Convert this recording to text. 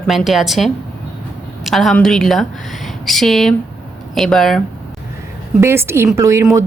ডিপার্টমেন্টে আছে। আলহামদুলিল্লাহ, সে এবার বেস্ট এমপ্লয়ির মধ্যে।